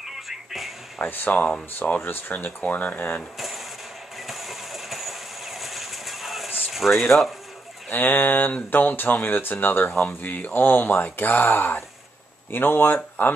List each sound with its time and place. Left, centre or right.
0.0 s music: centre
1.0 s speech: left
2.6 s speech: left
3.3 s mechanisms: centre
4.3 s vehicle: centre
6.7 s speech: centre
7.9 s speech: left